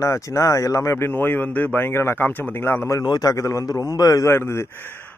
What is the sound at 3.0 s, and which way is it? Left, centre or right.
A man's voice, left.